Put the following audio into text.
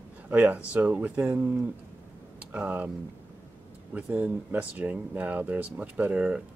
Oh yeah, so within messaging now, there's much better